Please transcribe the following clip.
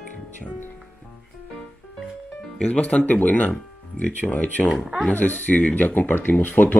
Es bastante buena. De hecho, ha hecho, no sé si ya compartimos foto.